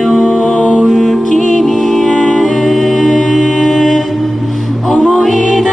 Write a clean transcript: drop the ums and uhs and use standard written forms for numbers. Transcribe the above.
う君へ思い。